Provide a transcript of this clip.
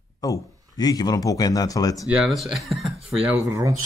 Oh, jeetje, wat een pokken naar het toilet. Ja, dat is voor jou rond.